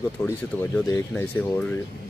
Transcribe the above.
को थोड़ी सी तवज्जो देखना, इसे और।